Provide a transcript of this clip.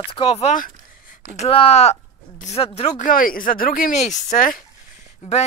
Dodatkowa za drugie miejsce.